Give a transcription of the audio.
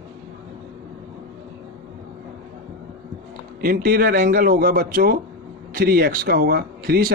Interior angle होगा बच्चों 3x का होगा, 3।